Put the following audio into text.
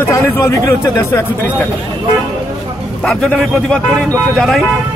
Chinese মাল বিক্রি হচ্ছে 150-130 টাকা। তার জন্য আমি প্রতিবাদ করি, লোককে জানাই।